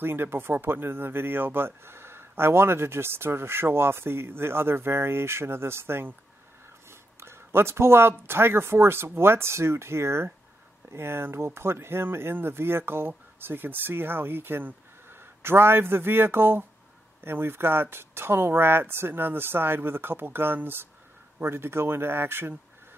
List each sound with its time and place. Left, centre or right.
0.0 s speech: right